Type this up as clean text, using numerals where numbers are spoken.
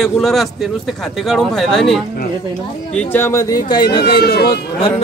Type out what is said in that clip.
Regular असते, नुसते खाते काढून फायदा नाही. तिच्यामध्ये काही ना काही दररोज.